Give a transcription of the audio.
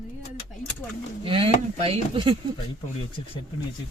Pipe. Pipe அப்படி வச்சு set பண்ணி வச்சு.